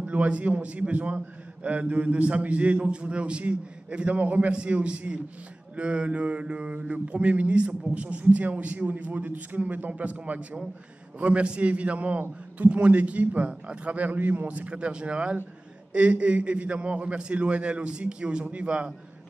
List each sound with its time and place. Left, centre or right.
0.0 s a man's voice: right